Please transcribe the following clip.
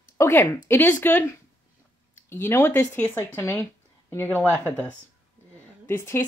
Okay, it is good. You know what this tastes like to me? And you're going to laugh at this. This tastes